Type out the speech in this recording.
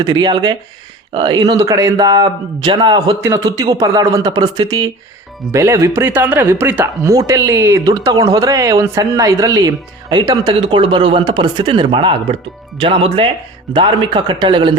ರಿಯಾಲ್ಗೆ. ಇನ್ನೊಂದು ಕಡೆಯಿಂದ ಜನ ಹೊತ್ತಿನ ತುತ್ತಿಗೂ ಪರದಾಡುವಂಥ ಪರಿಸ್ಥಿತಿ. ಬೆಲೆ ವಿಪರೀತ ಅಂದರೆ ವಿಪರೀತ. ಮೂಟೆಯಲ್ಲಿ ದುಡ್ಡು ತಗೊಂಡು ಹೋದರೆ ಒಂದು ಸಣ್ಣ ಇದರಲ್ಲಿ ಐಟಮ್ ತೆಗೆದುಕೊಂಡು ಬರುವಂಥ ಪರಿಸ್ಥಿತಿ ನಿರ್ಮಾಣ ಆಗಿಬಿಡ್ತು. ಜನ ಮೊದಲೇ ಧಾರ್ಮಿಕ ಕಟ್ಟಳೆಗಳಿಂದ.